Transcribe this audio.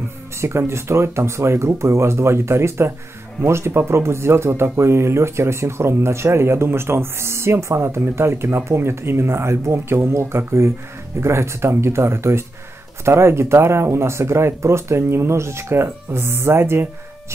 Seek and Destroy, там свои группы, и у вас два гитариста, можете попробовать сделать вот такой легкий рассинхрон в начале. Я думаю, что он всем фанатам Металлики напомнит именно альбом Kill 'Em All, как и играются там гитары. То есть вторая гитара у нас играет просто немножечко сзади,